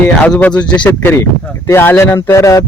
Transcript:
आजूबाजूचे शेतकरी ते आल्यानंतर.